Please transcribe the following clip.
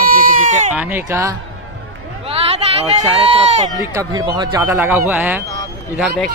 जी के आने का। और चारों तरफ पब्लिक का भीड़ बहुत ज्यादा लगा हुआ है। इधर देख।